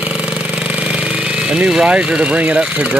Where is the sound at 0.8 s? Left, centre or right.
Centre.